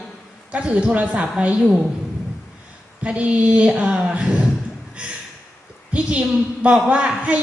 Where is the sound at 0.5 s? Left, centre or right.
Centre.